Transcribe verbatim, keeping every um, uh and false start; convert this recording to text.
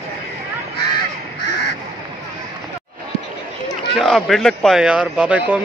क्या बेड लग पाए यार बाबा कौम।